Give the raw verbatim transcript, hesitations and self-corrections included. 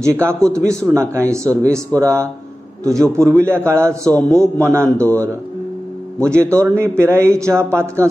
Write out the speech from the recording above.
तुजी काकूत विसरू नाकाय सर्वेस्परा, तुज्यो पुर्विल्ल्या काळाचो मोग मनान दवर. म्हजे तरणे पिरायेच्या पातकां.